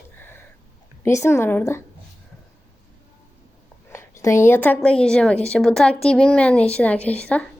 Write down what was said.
Birisi mi var orada? Şuradan yatakla gireceğim arkadaşlar. Bu taktiği bilmeyenler için arkadaşlar.